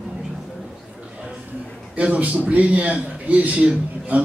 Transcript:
Это вступление к пьесе.